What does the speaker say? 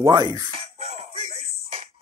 Wife.